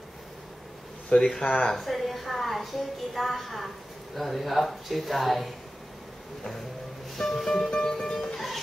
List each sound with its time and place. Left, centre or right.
1.4 s speech: left
1.7 s a woman's voice: centre
7.2 s music: centre